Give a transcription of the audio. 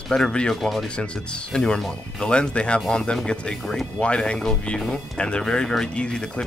Better video quality since it's a newer model. The lens they have on them gets a great wide angle view, and they're very, very easy to clip.